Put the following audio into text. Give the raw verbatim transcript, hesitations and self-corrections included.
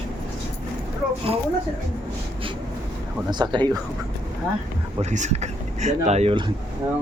Pero wala sila. Walang sakay. Ha? Walang sakay. Tayo lang.